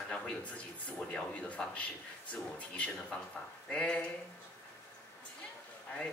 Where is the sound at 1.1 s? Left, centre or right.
Centre.